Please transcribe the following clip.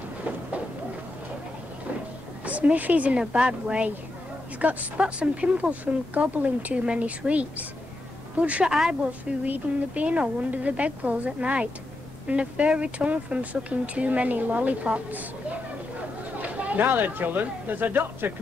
Smiffy's in a bad way. He's got spots and pimples from gobbling too many sweets, bloodshot eyeballs through reading the Beano under the bedclothes at night, and a furry tongue from sucking too many lollipops. Now then, children, there's a doctor.